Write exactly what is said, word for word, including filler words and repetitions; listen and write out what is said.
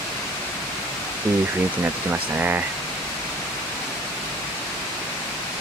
いい雰囲気になってきましたね。